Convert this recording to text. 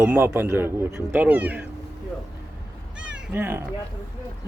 엄마 아빠인 줄 알고 지금 따라오고 있어요.